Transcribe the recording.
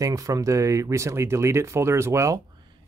Thing from the recently deleted folder as well.